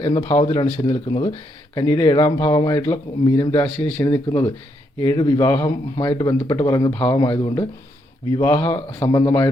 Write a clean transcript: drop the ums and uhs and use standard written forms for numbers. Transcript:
എന്ന ഭാവത്തിലാണ് ശനി നിൽക്കുന്നത്. കന്നിയുടെ ഏഴാം ഭാവമായിട്ടുള്ള മീനം രാശിയിൽ ശനി നിൽക്കുന്നത് 7 വിവാഹമായിട്ട് ബന്ധപ്പെട്ട് പറയുന്ന ഭാവമായതുകൊണ്ട് വിവാഹ സംബന്ധമായിട്ടുള്ള.